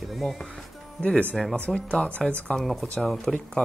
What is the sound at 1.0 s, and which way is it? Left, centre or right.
Speech, left.